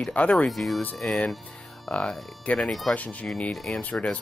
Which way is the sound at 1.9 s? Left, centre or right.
Left.